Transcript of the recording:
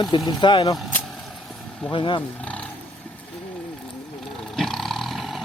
มันเป็นดินทรายเนาะ บ่ค่อยงาม